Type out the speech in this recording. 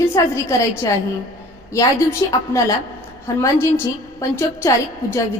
साजरी करायची आहे. या दिवशी आपणाला हनुमानजींची पंचोपचारिक पूजा.